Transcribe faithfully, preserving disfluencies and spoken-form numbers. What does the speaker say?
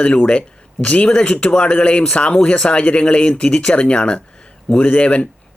അതിലൂടെ ജീവിത ചുറ്റുപാടുകളെയും സാമൂഹ്യ സാഹചര്യങ്ങളെയും തിരിച്ചറിഞ്ഞാണ് ഗുരുദേവൻ.